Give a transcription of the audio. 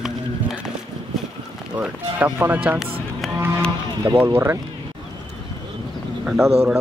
ஒரு டஃப்பான சான்ஸ். இந்த பால் ஒரு ரன். ரெண்டாவது ஓவரோட.